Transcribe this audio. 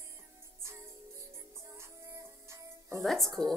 Oh, that's cool.